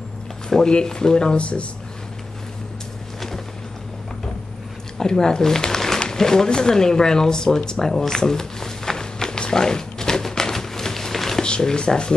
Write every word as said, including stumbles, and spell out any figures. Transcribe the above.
forty-eight fluid ounces. I'd rather, well, this is a name brand also. It's by Awesome. It's fine. Sharice asked me.